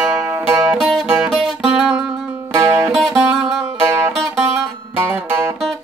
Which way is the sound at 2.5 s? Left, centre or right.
Right.